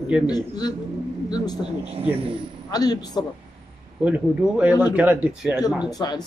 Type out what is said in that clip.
جميل. للمستهلك. جميل. عليه بالصبر والهدوء أيضا كردة فعل. كردة فعل.